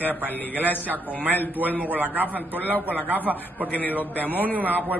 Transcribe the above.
Sepa, en la iglesia, comer, duermo con la gafa, en todos lados con la gafa, porque ni los demonios me van a poder.